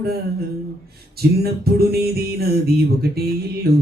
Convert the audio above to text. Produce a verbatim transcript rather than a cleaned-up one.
చిన్నప్పుడు నీది నాది ఒకటే ఇల్లు.